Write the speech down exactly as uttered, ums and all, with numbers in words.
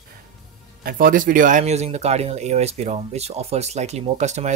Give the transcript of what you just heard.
And for this video, I am using the Cardinal A O S P ROM, which offers slightly more customization.